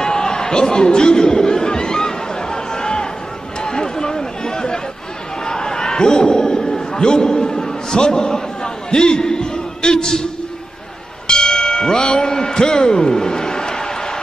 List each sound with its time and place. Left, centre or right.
0.0 s chatter: left
3.6 s run: left
5.4 s a sound: left
11.2 s tubular bells: left
12.1 s a man's voice: left